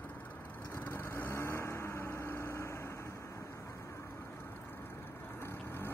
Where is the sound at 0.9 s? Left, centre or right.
Left.